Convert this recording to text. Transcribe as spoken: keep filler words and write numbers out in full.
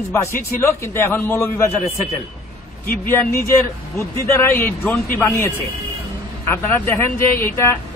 বাসী ছিল, কিন্তু এখন মৌলভীবাজারে সেটেল। কিবরিয়া নিজের বুদ্ধি দ্বারা এই ড্রোনটি বানিয়েছে। আপনারা দেখেন যে এটা।